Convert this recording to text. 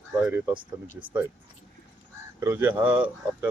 बाहेर येत असताना दिसत आहेत. तर म्हणजे हा आपल्याला.